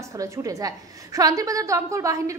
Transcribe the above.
ঘটনাস্থলে ছুটে যায়। শান্তিরবাজার দমকল বাহিনীর।